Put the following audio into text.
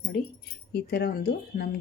ನೋಡಿ, ಈ ಥರ ಒಂದು ನಮಗೆ.